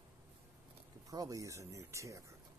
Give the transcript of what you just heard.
Could probably use a new tip.